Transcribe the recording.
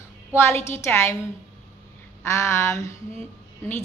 Quality time.